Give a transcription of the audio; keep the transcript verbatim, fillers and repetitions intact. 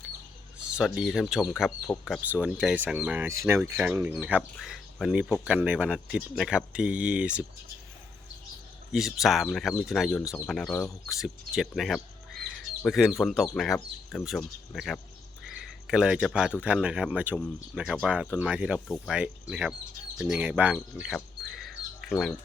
สวัสดีท่านผู้ชมครับ พบกับสวนใจสั่งมา Channel อีกครั้งหนึ่งนะครับ วันนี้พบกันในวันอาทิตย์นะครับที่ ยี่สิบ ยี่สิบสาม นะครับมิถุนายน สองพันห้าร้อยหกสิบเจ็ด นะครับ เมื่อคืนฝนตกนะครับท่านผู้ชมนะครับ ก็เลยจะพาทุกท่านนะครับมาชมนะครับว่าต้นไม้ที่เราปลูกไว้นะครับ เป็นยังไงบ้างนะครับ ข้างหลัง